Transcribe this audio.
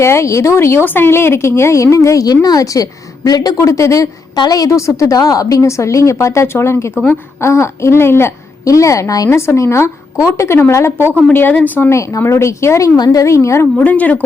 ஏதோ ஒரு யோசனையிலே இருக்கீங்க, என்னங்க என்ன ஆச்சு, பிளட்டு கொடுத்தது தலை ஏதோ சுத்துதா அப்படின்னு சொல்லி இங்க பார்த்தா சோழன் கேட்கவும், இல்ல இல்ல இல்ல, நான் என்ன சொன்னேன்னா கோர்ட்டுக்கு நம்மளால போக முடியாதுன்னு சொன்னேன். நம்மளுடைய ஹியரிங் வந்தது இந்நேரம் முடிஞ்சிருக்கும்.